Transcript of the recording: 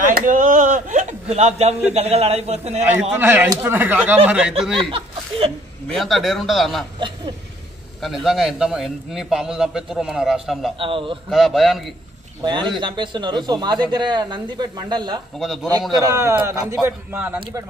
అయ్యో గులాబ్ జాములు గలగలడైపోతున్నాయి. అవుతున్నాయి అవుతున్నాయి కాకా, మరి అవుతున్నాయి. మీ అంతా డేర్ ఉంటుంది అన్న. కానీ నిజంగా ఎన్ని పాములు చంపేస్తుర్రో మన రాష్ట్రంలో కదా. భయానికి చంపేస్తున్నారు. సో మా దగ్గర నందిపేట మండల్లో కొంచెం దూరం నందిపేట, మా నందిపేట.